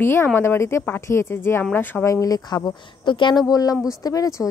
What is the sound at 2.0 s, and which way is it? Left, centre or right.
Speech, left.